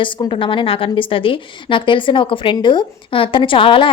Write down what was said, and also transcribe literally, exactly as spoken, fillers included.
చేసుకుంటున్నామని నాకు అనిపిస్తుంది. నాకు తెలిసిన ఒక ఫ్రెండ్, తను చాలా.